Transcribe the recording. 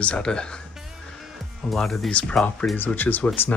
Out of a lot of these properties, which is what's